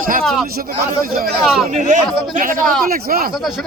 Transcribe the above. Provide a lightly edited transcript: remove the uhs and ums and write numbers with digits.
4700 টাকা।